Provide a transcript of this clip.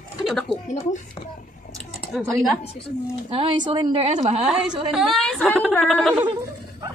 Kani dako. Di na ko. Sorry ka? Ay, surrender. Ano sa bahay? Surrender. Ay, surrender.